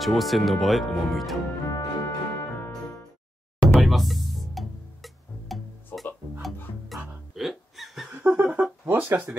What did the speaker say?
挑戦の場へ赴いた。参ります。そうだ。え？もしかして。